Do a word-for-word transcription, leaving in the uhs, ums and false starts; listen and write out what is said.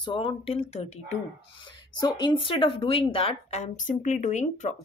So on till thirty-two. So instead of doing that, I am simply doing